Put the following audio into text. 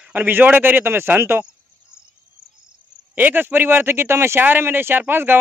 અને બીજો ઓર્ડર કરીએ તમે સંત હો. એક જ પરિવાર થકી તમે ચાર એમએલએ, ચાર પાંચ ગામ.